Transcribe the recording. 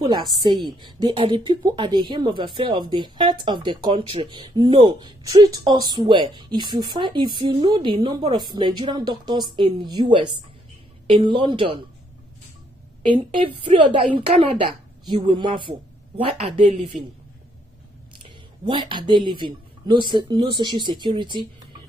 Are saying. They are the people at the helm of affair of the health of the country. No, treat us well. If you know the number of Nigerian doctors in US, in London, in every other, in Canada, you will marvel. Why are they living? Why are they living? No social security.